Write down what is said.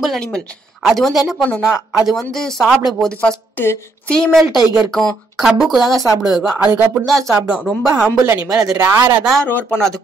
Animal. அது வந்து என்ன பண்ணும்னா, அது வந்து சாப்பிட போது ஃபர்ஸ்ட் ஃபீமேல் டைகருக்கும் கப்புக்கும் தாங்க சாப்பிட இருக்கும். அதுக்கப்புறம் தான் சாப்பிடும். ரொம்ப ஹம்பிள் அனிமல். அது ரேராக தான் ரோர் பண்ணும். அது.